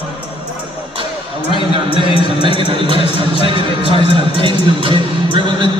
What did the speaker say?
I'm writing down names, I'm making a list, I'm checking it twice and I'm keeping it real.